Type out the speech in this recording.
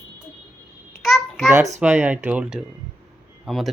Come, come. That's why I told you. আমাদের।